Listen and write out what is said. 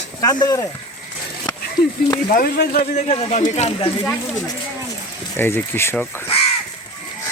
কান্দে করে ভাবির ভাই, ভাবি দেখে ভাবি কান্দে, আমি কি বুঝি না। এই যে কৃষক।